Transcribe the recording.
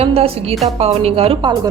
దాసు గీతా పావని గారు పాల్గొన్నారు.